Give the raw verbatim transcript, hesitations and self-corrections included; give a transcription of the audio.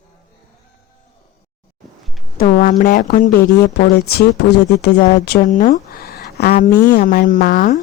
তো আমরা এখন বেরিয়ে পড়েছি পুজো দিতে যাওয়ার জন্য। আমি, আমার মা।